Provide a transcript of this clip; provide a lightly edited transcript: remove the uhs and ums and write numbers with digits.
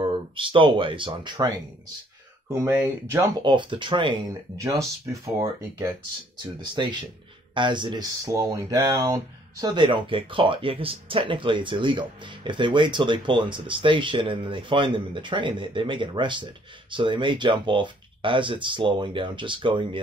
Stowaways on trains who may jump off the train just before it gets to the station as it is slowing down so they don't get caught. Yeah, because technically it's illegal. If they wait till they pull into the station and then they find them in the train, they may get arrested. So they may jump off as it's slowing down, just going.